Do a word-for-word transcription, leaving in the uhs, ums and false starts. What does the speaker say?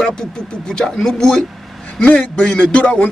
Pupupupu tsa nubue ne gbe yi ne do ɖa wo.